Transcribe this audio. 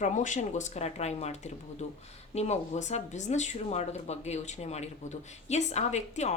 ಪ್ರಮೋಷನ್ಗೋಸ್ಕರ try ಮಾಡ್ತಿರ್ಬೋದು, ನಿಮ್ಮ ಹೊಸ business ಶುರು ಮಾಡೋದ್ರ ಬಗ್ಗೆ ಯೋಚನೆ ಮಾಡಿರ್ಬೋದು. ಎಸ್, ಆ ವ್ಯಕ್ತಿ.